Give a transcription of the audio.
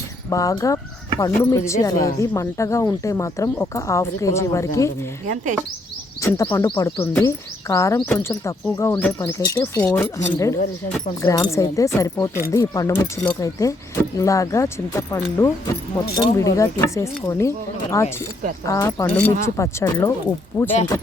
బాగా పండు మిర్చి అనేది మంటగా ఉంటే మాత్రం ఒక హాఫ్ కేజీ వరకు చింతపండు పడుతుంది. కారం కొంచెం తక్కువగా ఉండే పనికైతే 400 గ్రామ్స్ అయితే సరిపోతుంది. ఈ పండు మిర్చిలోకి అయితే ఇలాగా చింతపండు మొత్తం విడిగా తీసేసుకొని ఆ పండు మిర్చి పచ్చడిలో ఉప్పు, చింతపండు.